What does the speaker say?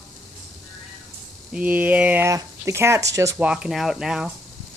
Yeah, the cat's just walking out now.